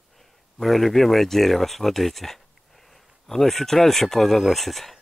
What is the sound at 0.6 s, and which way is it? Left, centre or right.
Speech, centre.